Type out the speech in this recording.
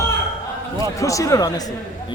표시를 안 했어.